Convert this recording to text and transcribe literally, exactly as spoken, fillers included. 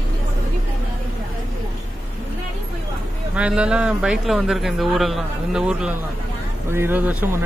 நான் இதெல்லாம் பைக்கில் வந்திருக்கேன் இந்த ஊரெல்லாம், இந்த ஊர்லலாம் ஒரு இருபது வருஷம் முன்னாடி.